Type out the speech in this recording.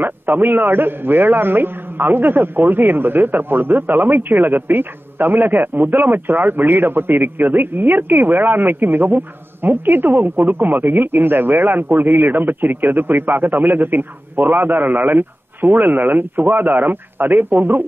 தமிழ்நாடு வேளாண்மை அங்கக கொள்கை என்பது தற்பொழுது தலைமைச் செயலகத்தில் தமிழக முதலமைச்சரால் வெளியிடப்பட்டிருக்கிறது. இயற்கை வேளாண்மைக்கு மிகவும் முக்கியத்துவம் கொடுக்கும் வகையில் இந்த வேளாண் கொள்கையில் இடம்பெற்றிருக்கிறது. குறிப்பாக தமிழகத்தின் பொருளாதார நலன், சூழல் நலன், சுகாதாரம், அதே போன்று